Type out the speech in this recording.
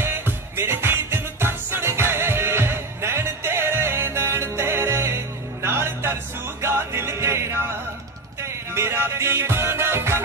मेरे दीद नूं तरसणगे। नैन तेरे, नैन तेरे नाल तरसूगा दिल तेरा, मेरा दीवाना।